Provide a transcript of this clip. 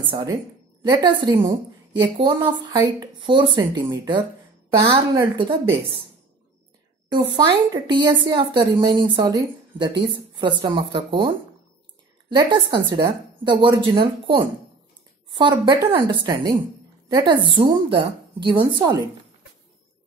Solid, let us remove a cone of height 4 cm parallel to the base. To find TSA of the remaining solid, that is frustum of the cone, let us consider the original cone. For better understanding, let us zoom the given solid.